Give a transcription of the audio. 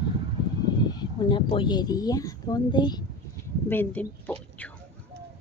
Una pollería donde venden pollo.